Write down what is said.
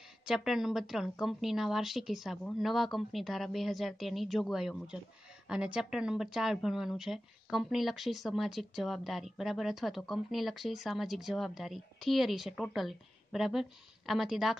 Chapter number 3, કંપનીના વાર્ષિક હિસાબો, નવા કંપની ધારા 2013ની જોગવાઈઓ મુજબ. અને ચેપ્ટર નંબર 4 ભણવાનું છે કંપનીલક્ષી સામાજિક જવાબદારી, બરાબર, અથવા તો કંપનીલક્ષી સામાજિક જવાબદારી થિયરી છે ટોટલી, બરાબર. આમાંથી દાખલા.